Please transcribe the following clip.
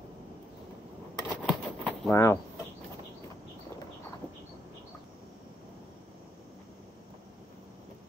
Wow.